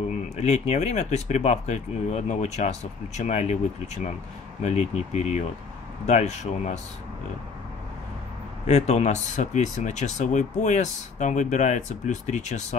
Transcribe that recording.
Летнее время, то есть прибавка одного часа включена или выключена на летний период. Дальше у нас это у нас, соответственно, часовой пояс. Там выбирается плюс 3 часа.